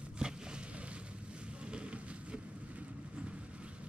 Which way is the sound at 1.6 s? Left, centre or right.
Right.